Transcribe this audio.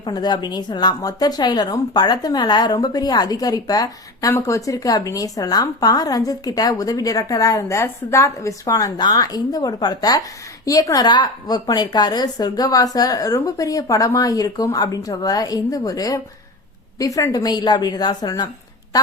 பண்ணுது அப்படின்னு சொல்லலாம். மொத்த ட்ரைலரும் படத்து மேல ரொம்ப பெரிய அதிகரிப்பை நமக்கு வச்சிருக்கு அப்படின்னே சொல்லலாம். ப ரஞ்சித் கிட்ட உதவி டைரக்டரா இருந்த சித்தார்த் விஸ்வானந்த் தான் இந்த ஒரு படத்தை இயக்குனரா ஒர்க் பண்ணிருக்காரு. சொர்க்கவாசல் ரொம்ப பெரிய படமா இருக்கும் அப்படின்றத எந்த ஒரு டிஃப்ரெண்ட்டுமே இல்லை அப்படின்னு தான் சொல்லணும்.